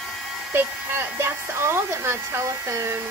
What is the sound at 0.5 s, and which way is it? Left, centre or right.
Speech, right.